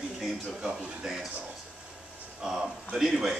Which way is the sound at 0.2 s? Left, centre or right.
Centre.